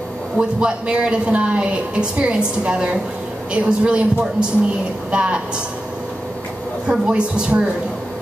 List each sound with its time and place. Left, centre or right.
0.4 s a woman's voice: centre
6.9 s a woman's voice: centre